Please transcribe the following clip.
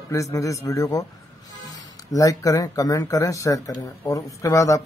Please मेरी इस video को लाइक करें, कमेंट करें, शेयर करें। और उसके बाद आप।